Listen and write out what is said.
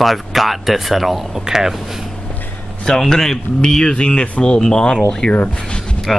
I've got this at all, okay? So I'm going to be using this little model here.